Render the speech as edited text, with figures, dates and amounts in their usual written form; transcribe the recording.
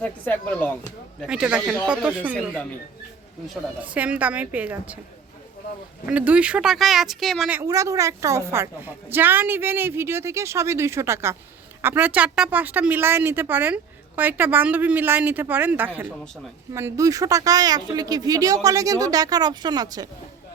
থাকতেছে একবারে লং। এটা দেখেন কত সুন্দর। দামি 200 টাকা। সেম দামে পেয়ে যাচ্ছেন, মানে 200 টাকায় আজকে মানে উড়াধুরা একটা অফার। যা নিবেন এই ভিডিও থেকে সবই 200 টাকা। আপনারা চারটা পাঁচটা মিলায় নিতে পারেন, কয়েকটা বান্ধবী মিলায় নিতে পারেন। দেখেন, সমস্যা নাই। মানে 200 টাকায় আসলে কি ভিডিও কলে কিন্তু দেখার অপশন আছে।